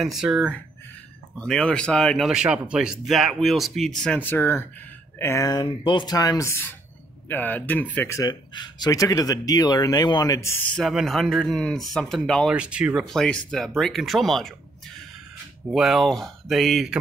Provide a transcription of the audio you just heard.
Sensor. On the other side, another shop replaced that wheel speed sensor, and both times didn't fix it. So he took it to the dealer, and they wanted 700 and something dollars to replace the brake control module. Well, they